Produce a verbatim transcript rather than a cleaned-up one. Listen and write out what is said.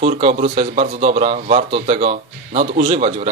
Czwórka obrusa jest bardzo dobra, warto tego nadużywać wręcz.